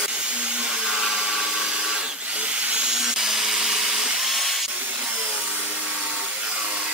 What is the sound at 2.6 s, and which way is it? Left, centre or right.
Wood, centre.